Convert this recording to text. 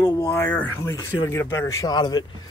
Wire. Let me see if I can get a better shot of it.